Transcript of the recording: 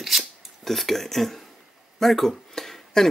This guy in. Very cool.